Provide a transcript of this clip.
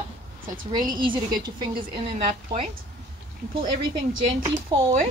So it's really easy to get your fingers in that point. And pull everything gently forward.